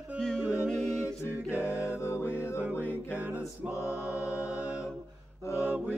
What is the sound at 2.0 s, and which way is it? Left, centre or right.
Music, left.